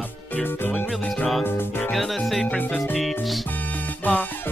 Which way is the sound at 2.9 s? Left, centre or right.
Centre.